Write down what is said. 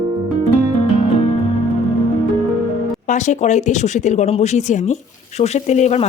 পাশে কড়াইতে সর্ষের তেল গরম বসিয়েছি আমি। সর্ষের তেলে এবার।